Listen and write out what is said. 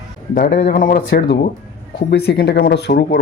দাড়িটাকে যখন আমরা সেট দেবো, খুব বেশি এখানটাকে আমরা সরু করব।